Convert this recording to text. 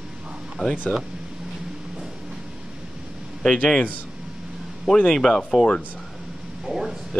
I think so. Hey James, what do you think about Fords? Fords?